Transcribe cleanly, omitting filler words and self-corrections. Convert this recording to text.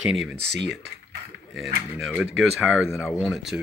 Can't even see it. And, you know, it goes higher than I want it to.